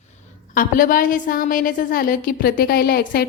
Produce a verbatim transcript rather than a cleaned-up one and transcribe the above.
आपलं बाळ हे सहा महिन्याचं झालं की प्रत्येक आईला एक्साइट.